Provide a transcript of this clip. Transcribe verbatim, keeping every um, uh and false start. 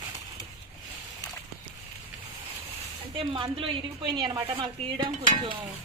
అంటే అందులో ఇరిగిపోయినాయి అనమాట, మాకు తీయడం కొంచెం.